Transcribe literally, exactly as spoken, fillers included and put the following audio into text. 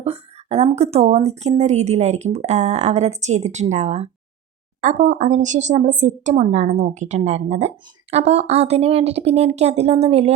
നമുക്ക് തോന്നിക്കുന്ന രീതിയിലായിരിക്കും അവരത് ചെയ്തിട്ടുണ്ടാവുക. അപ്പോൾ അതിനുശേഷം നമ്മൾ സെറ്റ് മുണ്ടാണ് നോക്കിയിട്ടുണ്ടായിരുന്നത്. അപ്പോൾ അതിന് വേണ്ടിയിട്ട് പിന്നെ എനിക്ക് അതിലൊന്നും വലിയ.